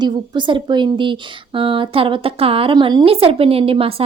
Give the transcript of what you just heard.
ఉప్పు సరిపోయింది, తర్వాత కారం అన్నీ సరిపోయినాయండి. మసాలా.